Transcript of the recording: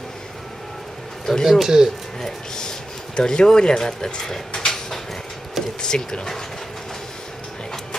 ドリオ、はい、ドリオーリアがあった。ちょっと、はい、ジェットシンクロン。はい。